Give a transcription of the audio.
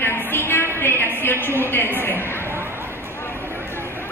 Ancina, Federación Chubutense.